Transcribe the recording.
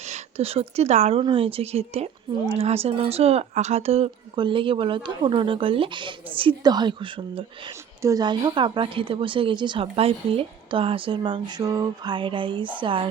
তো সত্যি দারুণ হয়েছে খেতে। হাঁসের মাংস আখাতে করলে কি বলতো, উনুনে করলে সিদ্ধ হয় খুব সুন্দর। তো যাই হোক, আমরা খেতে বসে গেছি সবাই মিলে। তো হাঁসের মাংস, ফ্রায়েড রাইস আর।